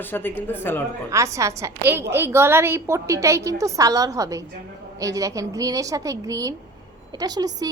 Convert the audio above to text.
সাথে কিন্তু সালোয়ার করা। আচ্ছা আচ্ছা, এই গলার এই পট্টিটাই কিন্তু সালোয়ার হবে। এই যে দেখেন গ্রিনের সাথে গ্রিন, এটা আসলে।